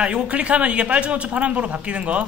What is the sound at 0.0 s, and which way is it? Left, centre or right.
A man's voice, centre.